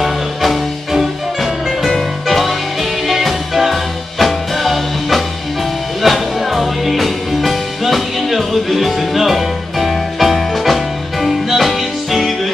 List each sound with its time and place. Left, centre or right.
0.0 s music: centre